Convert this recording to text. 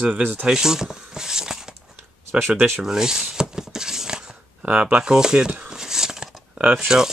The Visitation, special edition release. Black Orchid, Earthshock.